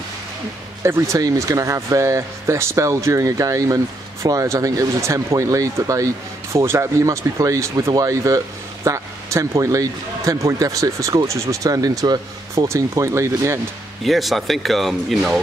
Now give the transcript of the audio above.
Every team is going to have their spell during a game, and Flyers, I think it was a 10-point lead that they forged out. But you must be pleased with the way that that 10-point lead, 10-point deficit for Scorchers was turned into a 14-point lead at the end. Yes, I think, you know,